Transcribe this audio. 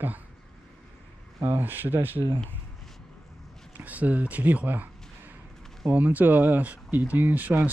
干，实在是体力活呀。我们这已经算。